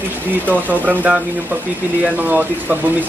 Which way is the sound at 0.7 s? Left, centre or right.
Right.